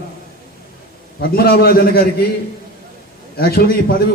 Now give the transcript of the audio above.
పద్మనాభరాజన్న గారికి యాక్చువల్గా ఈ పదవి.